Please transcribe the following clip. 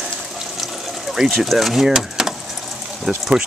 Reach it down here. Just push.